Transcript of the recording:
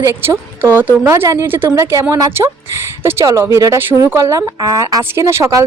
দেখছো, তো তোমরাও জানিও যে তোমরা কেমন আছো। তো চলো ভিডিওটা শুরু করলাম। আর আজকে না সকাল